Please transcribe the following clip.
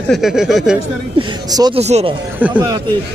صوت وصورة. الله يعطيك.